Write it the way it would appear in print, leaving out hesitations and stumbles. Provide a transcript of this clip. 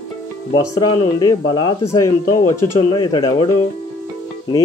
బొస్రా నుండి బలాతిశయంతో వచ్చుచున్న ఇతడెవడు? నీ